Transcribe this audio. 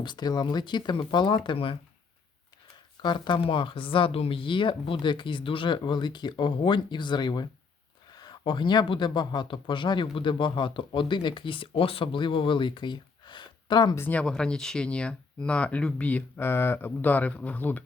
Обстрілам летітиме, палатиме. Карта Маг, задум є, буде якийсь дуже великий огонь і взрывы. Огня буде багато, пожарів буде багато, один якийсь особливо великий. Трамп зняв ограничення на любі удари вглубь.